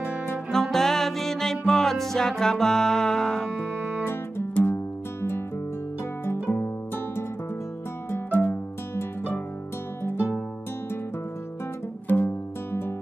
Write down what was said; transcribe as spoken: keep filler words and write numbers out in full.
Não deve nem pode se acabar.